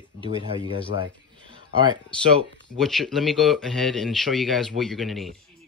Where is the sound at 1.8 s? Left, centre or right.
Centre.